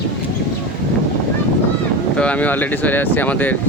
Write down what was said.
তো আমি অলরেডি চলে আসছি আমাদের।